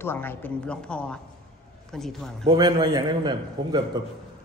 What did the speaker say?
ท้วงให้เป็นหลวงพ่อ เพิ่นสิท้วง บ่แม่นว่าหยังนะคุณแม่ ผมก็แบบ